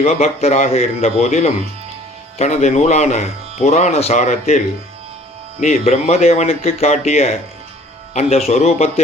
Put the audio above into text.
சிவபக்தராக இருந்த போதிலும் தனது நூலான புராண சாரத்தில் நீ பிரம்மதேவனுக்கு காட்டிய அந்த ஸ்வரூபத்தில்.